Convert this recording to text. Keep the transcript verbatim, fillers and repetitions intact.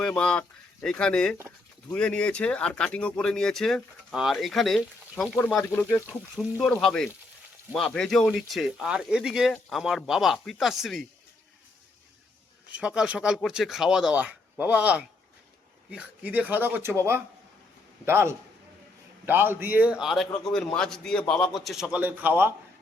মা এখানে ধুয়ে নিয়েছে আর কাটিংও করে নিয়েছে। আর এখানে শঙ্কর মাছগুলোকে খুব সুন্দরভাবে মা ভেজেও নিচ্ছে। আর এদিকে আমার বাবা পিতাশ্রী সকাল সকাল করছে খাওয়া দাওয়া। বাবা, কি কি দিয়ে খাওয়া দাওয়া করছে বাবা? ডাল, ডাল দিয়ে আর এক রকমের মাছ দিয়ে বাবা করছে সকালের খাওয়া।